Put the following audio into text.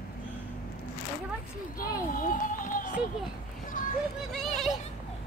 Sige. Sige.